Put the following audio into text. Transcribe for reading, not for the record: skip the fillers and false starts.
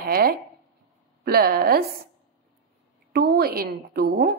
है, plus 2 into.